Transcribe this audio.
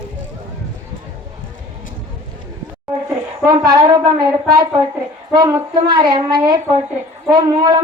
போற்றி. ஓம் பலரூபம் எடுப்பாய் போற்றி. ஓம் முத்துமாரி அம்மையே போற்றி. ஓம் மூலம்.